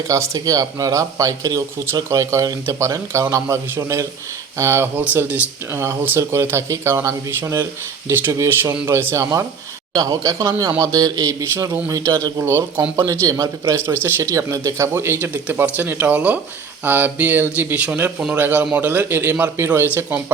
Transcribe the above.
কাছ থেকে আপনারা পাইকারি ও খুচরা ক্রয় করে নিতে পারেন, কারণ আমরা ভিশনের হোলসেল করে থাকি, কারণ আমি ভিশনের ডিস্ট্রিবিউশন রয়েছে আমার। যা হোক, এখন আমি আমাদের এই ভিশনের রুম হিটারগুলোর কোম্পানির যে এমআরপি প্রাইস রয়েছে সেটি আপনাদের দেখাবো। এইটা দেখতে পাচ্ছেন, এটা হলো বিএলজি ভিশনের 1511 মডেলের, এর এমআরপি রয়েছে কোম্পানি।